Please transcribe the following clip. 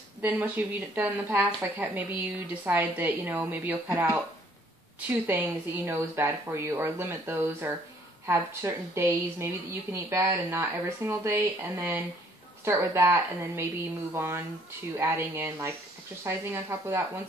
Than what you've done in the past. Like maybe you decide that, you know, maybe you'll cut out two things that you know is bad for you, or limit those, or have certain days maybe that you can eat bad and not every single day, and then start with that, and then maybe move on to adding in like exercising on top of that once.